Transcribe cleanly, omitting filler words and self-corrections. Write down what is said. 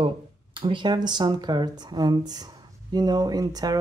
So we have the Sun card, and you know, in tarot